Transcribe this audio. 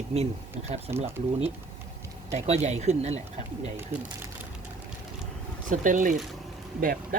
มิลนะครับสำหรับรูนี้ แต่ก็ใหญ่ขึ้นนั่นแหละครับ ใหญ่ขึ้น สเตนเลสแบบ